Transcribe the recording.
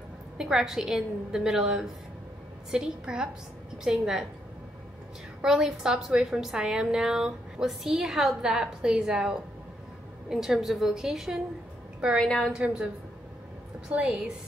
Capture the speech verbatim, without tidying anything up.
I think we're actually in the middle of city, perhaps. I keep saying that. We're only stops away from Siam now. We'll see how that plays out in terms of location, but right now in terms of the place,